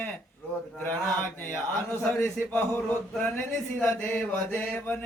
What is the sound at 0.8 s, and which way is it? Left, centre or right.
Mantra, left.